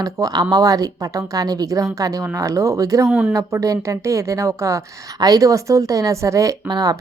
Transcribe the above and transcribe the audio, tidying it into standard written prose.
మనకు అమ్మవారి పటం కానీ విగ్రహం కానీ ఉన్నవాళ్ళు, విగ్రహం ఉన్నప్పుడు ఏంటంటే ఏదైనా ఒక 5 వస్తువులతో అయినా సరే మనం.